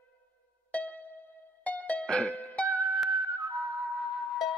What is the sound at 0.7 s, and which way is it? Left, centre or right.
Music, left.